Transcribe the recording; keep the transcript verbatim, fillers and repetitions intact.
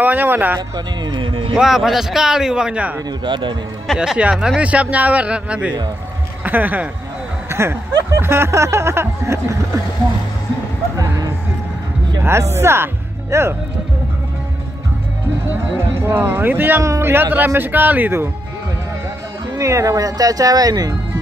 Uangnya mana? Ini, ini, ini. Wah, banyak sekali uangnya. Ini udah ada ini. Ya siap. Nanti siap nyawer nanti. Iya. Asa. Yo. Wah, itu yang lihat ramai sekali itu. Ini ada banyak cewek-cewek ini.